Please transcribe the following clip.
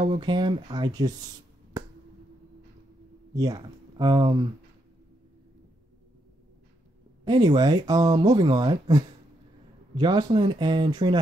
Cam. I just, yeah. Anyway, moving on. Josslyn and Trina